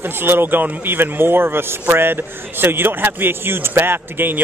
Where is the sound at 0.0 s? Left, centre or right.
Right.